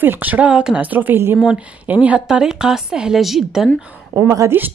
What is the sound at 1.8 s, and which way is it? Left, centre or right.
Speech, right.